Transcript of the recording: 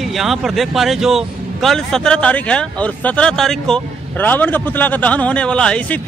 यहाँ पर देख पा रहे जो कल 17 तारीख है और 17 तारीख को रावण का पुतला का दहन होने वाला है। इसी।